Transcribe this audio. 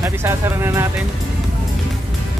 At isasara na natin.